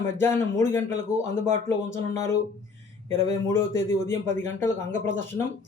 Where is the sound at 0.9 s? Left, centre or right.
Right.